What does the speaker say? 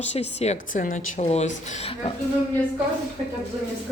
Нашей секции началось. Я думаю, мне скажут хотя бы за несколько.